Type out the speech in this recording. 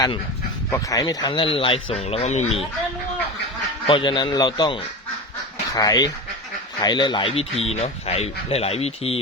พอขายไม่ทันแล้วรายส่งเราก็ไม่มี เพราะฉะนั้นเราต้อง ขายหลาย ๆ วิธีเนาะขายหลาย ๆ วิธี